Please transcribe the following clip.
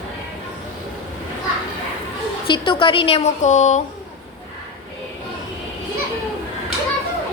ચિત્તું કરીને મૂકો.